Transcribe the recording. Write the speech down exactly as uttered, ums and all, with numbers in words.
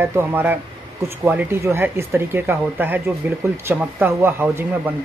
तो हमारा कुछ क्वालिटी जो है इस तरीके का होता है जो बिल्कुल चमकता हुआ हाउसिंग में बनता।